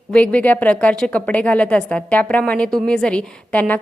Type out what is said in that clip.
वेगवेगळ्या प्रकारचे कपडे घालत असतात, त्याप्रमाणे तुम्ही जरी त्यांना